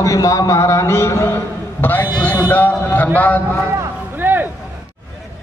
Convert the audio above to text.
माँ महारानी ब्राइट कुसुंडा धनबाद।